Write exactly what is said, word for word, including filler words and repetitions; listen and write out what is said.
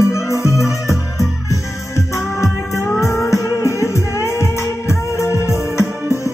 कांटों में मैं खड़ी।